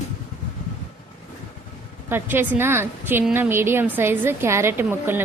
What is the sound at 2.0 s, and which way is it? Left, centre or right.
A woman's voice, centre.